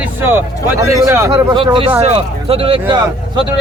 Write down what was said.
3500, 3600, 3600, 37।